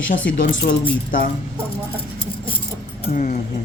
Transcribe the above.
Siya si Don Suelwita.